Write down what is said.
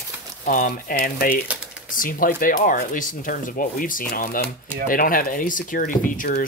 And they seem like they are, at least in terms of what we've seen on them. Yep. They don't have any security features.